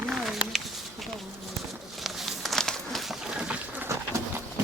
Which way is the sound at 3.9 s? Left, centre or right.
Right.